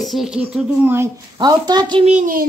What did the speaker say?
Esse aqui tudo mãe. Olha o tanto de menino.